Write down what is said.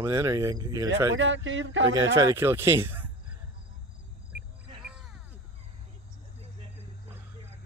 Coming in, or you gonna try to? We got Keith coming Are you gonna try to kill Keith?